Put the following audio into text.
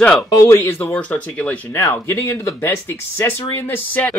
So, Foley is the worst articulation. Now, getting into the best accessory in this set,